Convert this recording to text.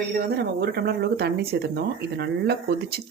இது வந்து நம்ம ஒரு டம்ளர் அளவுக்கு தண்ணி சேர்த்துருந்தோம். இது நல்லா கொதிச்சு.